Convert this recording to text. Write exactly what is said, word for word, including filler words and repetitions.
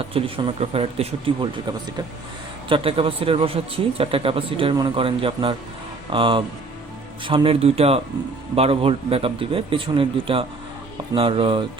সাতচল্লিশশো microfarad তেষট্টি ভোল্টের capacitor. চারটা ক্যাপাসিটার বসাচ্ছি। চারটা ক্যাপাসিটার মনে করেন যে আপনার সামনের দুইটা বারো ভোল্ট ব্যাকআপ দিবে, পেছনের দুইটা আপনার।